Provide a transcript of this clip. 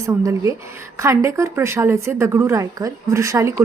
सौंदलगे, खांडेकर प्रशालेचे दगडू रायकर, वृषाली.